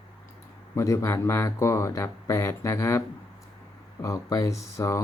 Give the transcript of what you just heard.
เมื่อที่ผ่านมาก็ดับ 8 นะครับ ออกไป